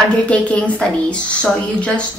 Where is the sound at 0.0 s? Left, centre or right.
Centre.